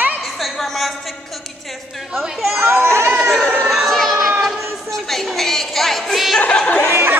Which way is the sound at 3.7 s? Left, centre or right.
Centre.